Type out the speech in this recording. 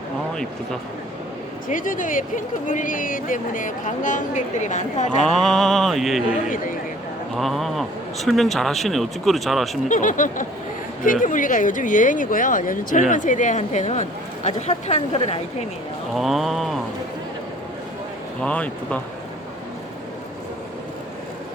아, 이쁘다. 제주도의 핑크 물리 때문에 관광객들이 많다 하잖아요. 아, 예. 그겁니다, 이게. 아, 설명 잘 하시네. 어찌 그리 잘 하십니까? 핑크 물리가 요즘 유행이고요. 요즘 젊은 세대한테는 아주 핫한 그런 아이템이에요. 아, 이쁘다.